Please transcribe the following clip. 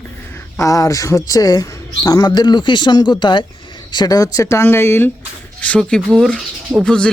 আর হচ্ছে আমাদের লোকেশন কোথায়, সেটা হচ্ছে টাঙ্গাইল সখীপুর উপজেলা।